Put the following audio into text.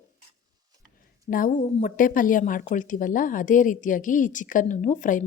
ನಾವು ಮೊಟ್ಟೆ ಪಲ್ಯ ಮಾಡ್ಕೊಳ್ತೀವಲ್ಲ, ಅದೇ ರೀತಿಯಾಗಿ ಈ ಚಿಕನ್ನನ್ನು ಫ್ರೈ.